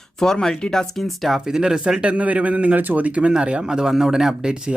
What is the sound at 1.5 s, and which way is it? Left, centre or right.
Speech, centre.